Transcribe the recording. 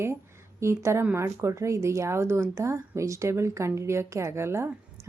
ಈ ಥರ ಮಾಡಿಕೊಟ್ರೆ ಇದು ಯಾವುದು ಅಂತ ವೆಜಿಟೇಬಲ್ ಕಂಡುಹಿಡಿಯೋಕ್ಕೆ ಆಗಲ್ಲ.